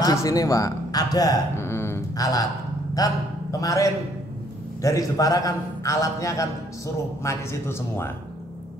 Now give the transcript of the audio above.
Di sini, Pak. Ada alat. Kan kemarin dari Jepara kan alatnya kan suruh maki situ semua.